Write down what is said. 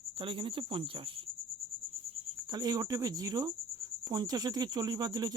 তাহলে এখানে হচ্ছে 50। তাহলে এই ঘরটি হবে 0, 50-এর থেকে 40 বাদ দিলে হচ্ছে।